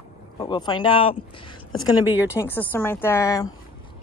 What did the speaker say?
But we'll find out. That's going to be your tank system right there.